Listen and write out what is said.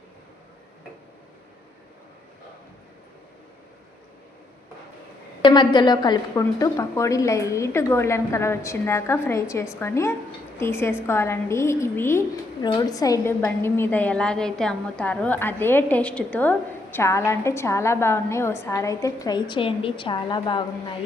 మధ్యలో కలుపుకుంటూ pakodi light golden colour వచ్చిందాక fry చేసుకొని తీసేసుకోవాలండి. ఇవి రోడ్ సైడ్ బండి మీద ఎలాగైతే అమ్ముతారో అదే టేస్ట్తో చాలా అంటే చాలా బాగున్నాయి. ఒకసారి అయితే ట్రై చేయండి, చాలా బాగున్నాయి.